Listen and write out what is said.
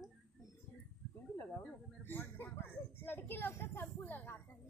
तुम भी लगाओगे? लड़की लोग का शैम्पू लगाते हैं।